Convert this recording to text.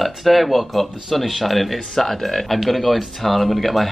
Today I woke up, the sun is shining, it's Saturday. I'm gonna go into town, I'm gonna get my